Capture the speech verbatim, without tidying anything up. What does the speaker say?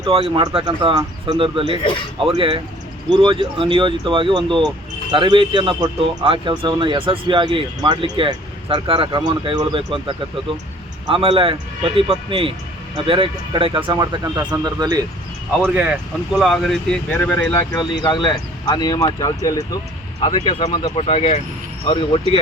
ವಾಗಿ ಮಾಡ್ತಕ್ಕಂಥ ಸಂದರ್ಭದಲ್ಲಿ ಅವ್ರಿಗೆ ಪೂರ್ವ ನಿಯೋಜಿತವಾಗಿ ಒಂದು ತರಬೇತಿಯನ್ನು ಕೊಟ್ಟು ಆ ಕೆಲಸವನ್ನು ಯಶಸ್ವಿಯಾಗಿ ಮಾಡಲಿಕ್ಕೆ ಸರ್ಕಾರ ಕ್ರಮವನ್ನು ಕೈಗೊಳ್ಳಬೇಕು ಅಂತಕ್ಕಂಥದ್ದು. ಆಮೇಲೆ ಪತಿ ಪತ್ನಿ ಬೇರೆ ಕಡೆ ಕೆಲಸ ಮಾಡ್ತಕ್ಕಂಥ ಸಂದರ್ಭದಲ್ಲಿ ಅವ್ರಿಗೆ ಅನುಕೂಲ ಆಗೋ ರೀತಿ ಬೇರೆ ಬೇರೆ ಇಲಾಖೆಗಳಲ್ಲಿ ಈಗಾಗಲೇ ಆ ನಿಯಮ ಚಾಲ್ತಿಯಲ್ಲಿತ್ತು. ಅದಕ್ಕೆ ಸಂಬಂಧಪಟ್ಟ ಹಾಗೆ ಅವರಿಗೆ ಒಟ್ಟಿಗೆ.